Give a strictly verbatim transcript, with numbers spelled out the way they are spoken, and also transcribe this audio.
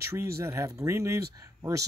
Trees that have green leaves versus